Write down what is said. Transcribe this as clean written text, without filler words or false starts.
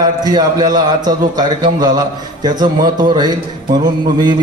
अर्थी आपल्याला आजचा जो कार्यक्रम झाला त्याचं महत्त्व राहील, म्हणून मी.